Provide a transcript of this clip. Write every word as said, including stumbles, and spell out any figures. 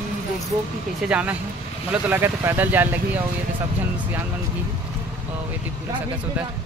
देखबो कि कैसे जाना है, मतलब तो लगा तो पैदल जाए लगी। और ये तो सब जन सियान मन भी और ये पूरा सगा सोदर।